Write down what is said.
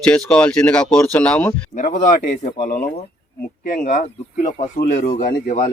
చేసుకోవాల్సిందిగా కోరుచున్నాము. మిరపతోట వేసే పొలంలో ముఖ్యంగా దుక్కిలో పశువుల ఎరువు కానీ జీవాల.